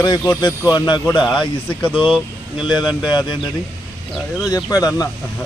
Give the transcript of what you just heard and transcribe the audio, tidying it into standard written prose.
20 కోట్లు ఎత్తుకో అన్నా కూడా ఇసుకదో లేదంటే అదేంటది ఏదో చెప్పాడు అన్న.